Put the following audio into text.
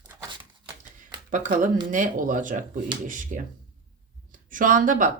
Bakalım ne olacak bu ilişki. Şu anda bak.